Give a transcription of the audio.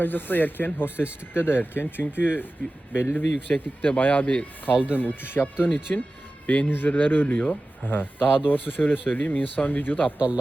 Havacılıkta erken, hosteslikte de erken. Çünkü belli bir yükseklikte bayağı bir kaldığın, uçuş yaptığın için beyin hücreleri ölüyor. Daha doğrusu şöyle söyleyeyim, insan vücudu aptallaşıyor.